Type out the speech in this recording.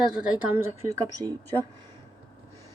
Tutaj tam za chwilkę przyjdzie.